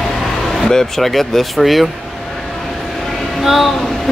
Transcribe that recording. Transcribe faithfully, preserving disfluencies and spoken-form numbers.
Babe, should I get this for you? No.